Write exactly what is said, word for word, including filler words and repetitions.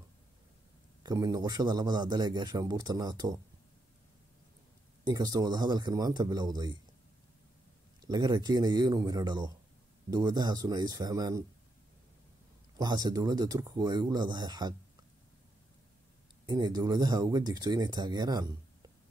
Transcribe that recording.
Ka mid noqoshada labada dal ee gaashaanbuurta NATO. Inkastoo wadahadalkan maanta bilowday laga rajeynayo inuu midho dhalo, dowladahaasuna ay isfahmaan, waxaase dowladda Turkigu ay u leedahay xaq inay dowladaha uga digto inay taageeraan.